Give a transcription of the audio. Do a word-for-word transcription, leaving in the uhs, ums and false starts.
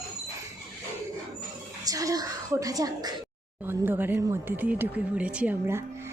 চলো ওঠা যাক। অন্ধকারের মধ্যে দিয়ে ঢুকে পড়েছি আমরা।